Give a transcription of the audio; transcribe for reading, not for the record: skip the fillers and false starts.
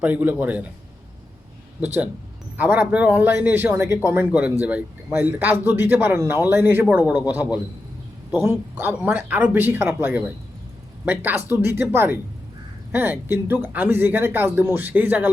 এগুলো করে এরা, বুঝছেন? আবার আপনারা অনলাইনে এসে অনেকে কমেন্ট করেন যে ভাই ভাই কাজ তো দিতে পারেন না, অনলাইনে এসে বড় বড় কথা বলেন, তখন মানে আরও বেশি খারাপ লাগে ভাই। ভাই কাজ তো দিতে পারি, হ্যাঁ, কিন্তু আমি যেখানে কাজ দেবো সেই জায়গার।